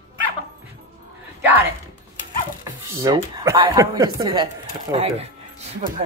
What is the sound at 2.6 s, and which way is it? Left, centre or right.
Speech, centre.